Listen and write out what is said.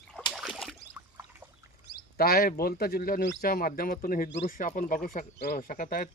काय बोलता जिल्हा न्यूजच्या माध्यमातून हे दृश्य आपण बघू शकत आहेत.